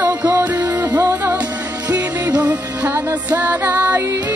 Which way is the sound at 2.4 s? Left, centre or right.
Centre.